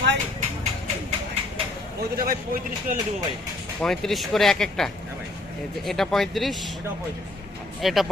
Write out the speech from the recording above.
ভাই, ওই দুটো ভাই 35 করে হলে দেবো ভাই। 35 করে এক একটা। হ্যাঁ ভাই। এই যে এটা 35, ওটাও 35। এটা।